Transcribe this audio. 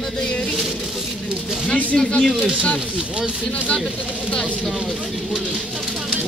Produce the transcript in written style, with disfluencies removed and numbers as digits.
Надає рішення відповідне. 8 днів лишилось. І на запити депутатів. Осталось всего лишь.